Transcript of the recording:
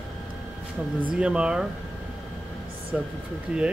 Of the ZMR 758.